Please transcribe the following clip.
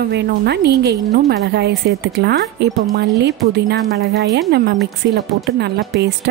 வேணும்னா நீங்கள் இன்னும் மிளகாயை சேர்த்துக்கலாம். இப்போ மல்லி, புதினா, மிளகாயை நம்ம மிக்சியில் போட்டு நல்லா பேஸ்ட்டாக